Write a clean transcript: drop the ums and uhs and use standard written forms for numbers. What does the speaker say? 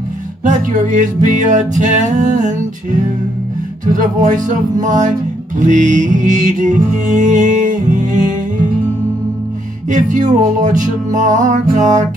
Let your ears be attentive to the voice of my pleading. If you, O Lord, should mark our